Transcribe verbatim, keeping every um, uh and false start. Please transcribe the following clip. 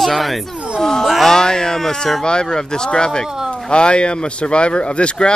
Design. I am a survivor of this graphic. I am a survivor of this graphic.